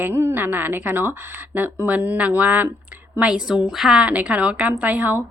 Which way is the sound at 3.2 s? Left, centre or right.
Centre.